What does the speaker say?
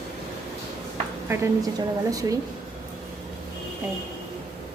আর এটা নিচে চলে গেল সিঁড়ি। এই।